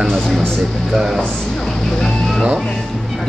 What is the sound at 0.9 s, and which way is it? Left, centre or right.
Speech, centre.